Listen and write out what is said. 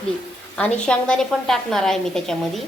आणि शेंगदाणे पण टाकणार आहे मी त्याच्यामध्ये.